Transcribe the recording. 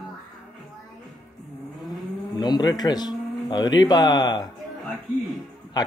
Nombre tres. Arriba. Aquí.